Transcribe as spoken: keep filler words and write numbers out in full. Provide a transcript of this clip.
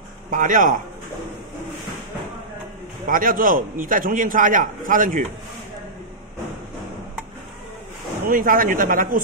拔掉啊！拔掉之后，你再重新插一下，插上去，重新插上去，再把它固。